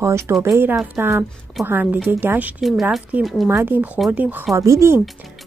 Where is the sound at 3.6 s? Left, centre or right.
Right.